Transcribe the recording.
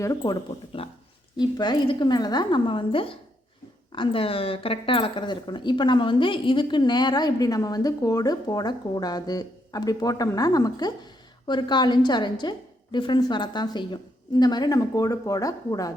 ஒரு கோடு போட்டுக்கலாம். இப்போ இதுக்கு மேலே தான் நம்ம வந்து அந்த கரெக்டாக அளக்கிறது இருக்கணும். இப்போ நம்ம வந்து இதுக்கு நேராக இப்படி நம்ம வந்து கோடு போடக்கூடாது. அப்படி போட்டோம்னா நமக்கு ஒரு 1/4 இன்ச் 1/2 இன்ச்சு டிஃப்ரென்ஸ் வரத்தான் செய்யும். இந்த மாதிரி நம்ம கோடு போடக்கூடாது.